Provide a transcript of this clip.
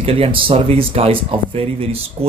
And surveys guys are very, very scoring.